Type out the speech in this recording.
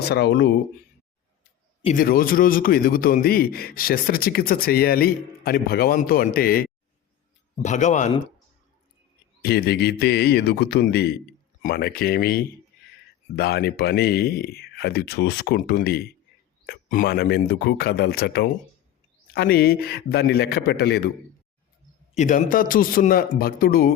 శ్రీనివాసరావులు ఇది రోజురోజుకు ఎదుగుతోంది, శస్త్రచికిత్స చేయాలి అని భగవాన్తో అంటే, భగవాన్ ఎదిగితే ఎదుగుతుంది, మనకేమి, దాని పని అది చూసుకుంటుంది, మనమెందుకు కదల్చటం అని దాన్ని లెక్క పెట్టలేదు. ఇదంతా చూస్తున్న భక్తుడు.